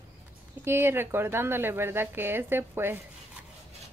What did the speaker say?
Y recordándole, ¿verdad?, que este pues